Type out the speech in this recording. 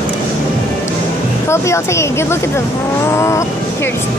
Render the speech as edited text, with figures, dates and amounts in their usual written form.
Hope you all take a good look at the... Here, just.